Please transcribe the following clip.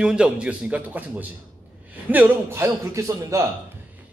혼자 움직였으니까 똑같은 거지. 근데 여러분, 과연 그렇게 썼는가?